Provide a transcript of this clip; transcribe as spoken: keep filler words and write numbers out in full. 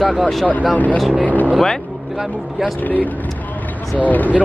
That got shut down yesterday. When? The guy moved yesterday. So they don't.